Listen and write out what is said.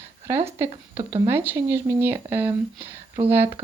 Хрестик, тобто менше, ніж мені рулетка.